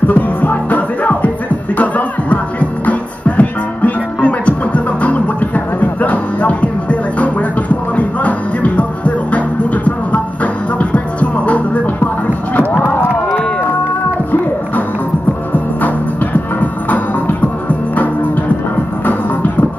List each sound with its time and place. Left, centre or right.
0.0 s music: left
16.5 s music: left